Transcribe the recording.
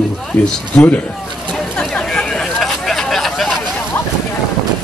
Is gooder.